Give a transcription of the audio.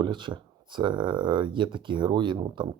Боляче. Це є такі герої, ну там.